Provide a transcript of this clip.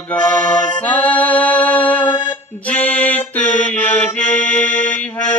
गा सा, जीत यही है।